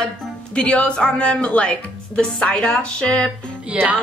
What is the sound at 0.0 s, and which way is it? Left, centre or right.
Speech, left.